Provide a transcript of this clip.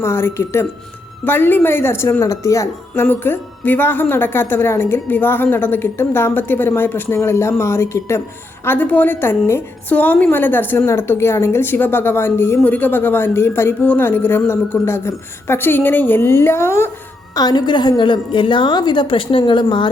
മാറിക്കിട്ടും. വള്ളിമലൈ ദർശനം നടത്തിയാൽ നമുക്ക് വിവാഹം നടക്കാത്തവരാണെങ്കിൽ വിവാഹം നടന്ന് കിട്ടും. ദാമ്പത്യപരമായ പ്രശ്നങ്ങളെല്ലാം മാറിക്കിട്ടും. അതുപോലെ തന്നെ സ്വാമിമല ദർശനം നടത്തുകയാണെങ്കിൽ ശിവഭഗവാന്റെയും മുരുക ഭഗവാന്റെയും പരിപൂർണ അനുഗ്രഹം നമുക്കുണ്ടാകും. പക്ഷേ ഇങ്ങനെ എല്ലാ അനുഗ്രഹങ്ങളും എല്ലാവിധ പ്രശ്നങ്ങളും മാറി.